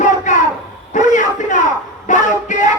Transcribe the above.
সরকার খুনি হাসিনা ভারতকে।